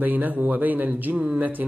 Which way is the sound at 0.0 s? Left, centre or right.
Right.